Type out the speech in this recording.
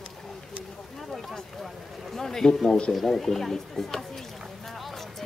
Nyt nousee valkoinen lippu.